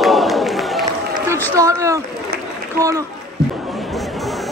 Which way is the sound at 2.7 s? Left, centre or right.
Centre.